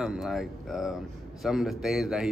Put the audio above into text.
Like some of the things that he